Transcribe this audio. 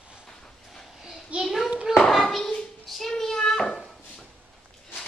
Jednou průbaví jsem já.